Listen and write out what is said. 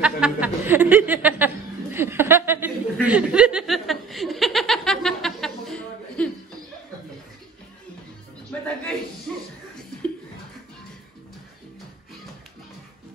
मैं थक गई।